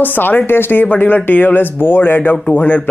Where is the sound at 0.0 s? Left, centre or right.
Left.